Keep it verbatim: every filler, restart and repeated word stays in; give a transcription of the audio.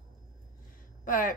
But